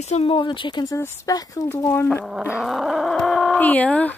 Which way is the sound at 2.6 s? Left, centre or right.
Centre.